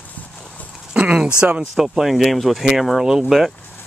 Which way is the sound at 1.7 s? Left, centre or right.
Centre.